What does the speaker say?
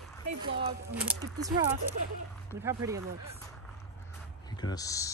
Hey vlog, I'm gonna scoop this rock. Look how pretty it looks. You're gonna.